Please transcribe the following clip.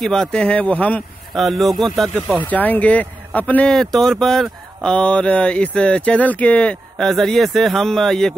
की बातें हैं वो हम लोगों तक पहुंचाएंगे अपने तौर पर, और इस चैनल के ज़रिए से हम ये।